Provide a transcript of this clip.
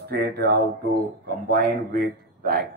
How to combine with the.